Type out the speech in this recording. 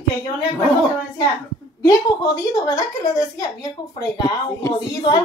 Que yo le acuerdo que me decía, viejo jodido, ¿verdad? Que le decía viejo fregado, jodido,